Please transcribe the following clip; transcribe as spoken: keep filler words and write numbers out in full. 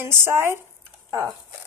Inside. Uh,